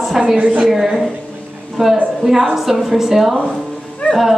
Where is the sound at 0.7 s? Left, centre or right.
Centre.